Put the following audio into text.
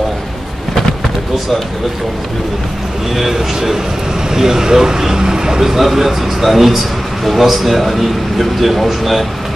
Dosah elektromobilu nie je ešte príliš veľký a bez nabíjacích staníc to vlastne ani nebude možné.